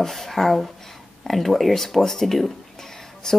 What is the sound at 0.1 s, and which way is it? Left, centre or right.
Speech, centre.